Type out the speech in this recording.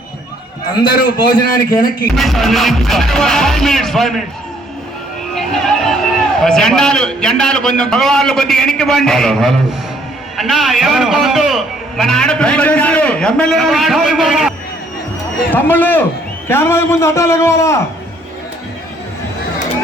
అందరూ భోజనానికి వెనక్కి. 5 minutes, 5 minutes. జెండాలు కొంచెం మగవాళ్ళు కొద్దిగా వెనక్కి పండి. అన్నా, ఏమనుకోవద్దు, మన ఆడపిల్లలు వచ్చారు. ఎమ్మెల్యే మగవాళ్ళు కొంచెం తమ్ముళ్ళు, క్యాన్వాయ్ ముందు అడ్డాలు ఎగవాలా?